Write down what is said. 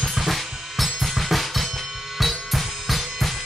(no speech)